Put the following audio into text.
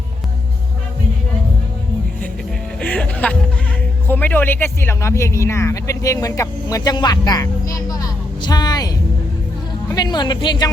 คงไม่โดนลิขสิทธิ์หรอกเนาะเพลงนี้น่ะ มันเป็นเพลงเหมือนกับเหมือนจังหวัดน่ะ แม่นบ่ล่ะ ใช่ มันเป็นเหมือนเป็นเพลงจัง